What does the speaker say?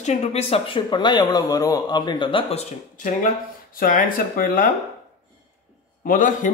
₹16 substitute பண்ணால் எவ்வளோ வரும் அப்படின்றது தான் கொஸ்டின். சரிங்களா? ஸோ ஆன்சர் போயிடலாம். மொதல்.